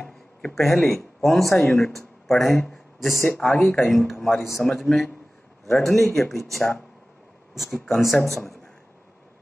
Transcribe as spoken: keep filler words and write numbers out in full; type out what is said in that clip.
कि पहले कौन सा यूनिट पढ़ें जिससे आगे का यूनिट हमारी समझ में रटने की अपेक्षा उसकी कंसेप्ट समझ में आए।